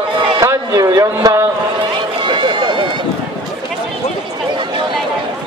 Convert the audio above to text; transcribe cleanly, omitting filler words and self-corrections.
34番。